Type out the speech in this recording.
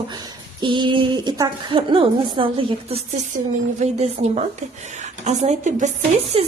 І так, ну, не знала, як то з Цисею мені вийде знімати. А знаєте, без Цисі.